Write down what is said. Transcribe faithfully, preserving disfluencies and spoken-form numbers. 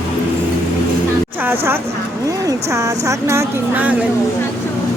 ชาชักอืมชาชักน่ากินมากเลย